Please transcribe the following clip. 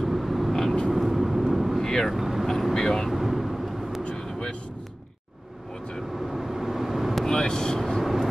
And here and beyond to the west. What a nice.